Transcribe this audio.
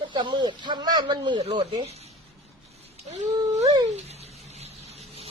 มันจะมืดค่ำมามันมืดโหลดดิ อุ้ย